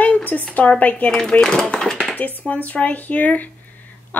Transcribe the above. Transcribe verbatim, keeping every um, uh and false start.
I'm going to start by getting rid of these ones right here.